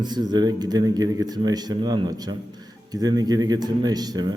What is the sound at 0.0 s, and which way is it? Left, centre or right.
A man's voice, centre.